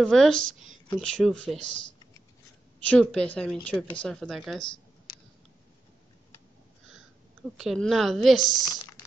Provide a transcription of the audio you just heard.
Reverse and Troopus. Troopus, I mean Troopus. Sorry for that, guys. Okay, now this.